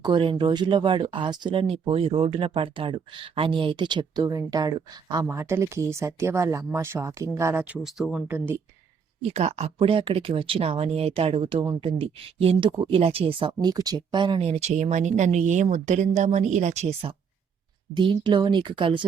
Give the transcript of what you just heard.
ఇంకో 2 రోజుల్లో వాడు ఆస్తులన్నీ పోయి రోడ్డున పడతాడు అని అయితే చెప్తూ వింటాడు. ఆ మాటలకి సత్య వాళ్ళ అమ్మ షాకింగ్గా అలా చూస్తూ ఉంటుంది. ఇక అప్పుడే అక్కడికి వచ్చిన అవని అయితే అడుగుతూ ఉంటుంది, ఎందుకు ఇలా చేశావు? నీకు చెప్పాను నేను చేయమని, నన్ను ఏం ఉద్ధరిందామని ఇలా చేశావు? దీంట్లో నీకు కలిసి